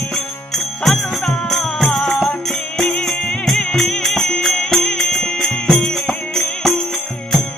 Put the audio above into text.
సన్నుదాన్ని.